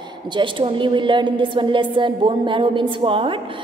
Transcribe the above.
Just only we learned in this one lesson, bone marrow means what?